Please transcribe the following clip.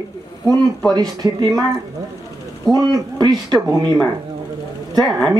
कुन परिस्थितिमा, कुन पृष्ठभूमिमा चाहिँ हामी।